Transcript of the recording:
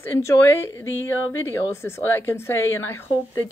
Enjoy the videos is all I can say, and I hope that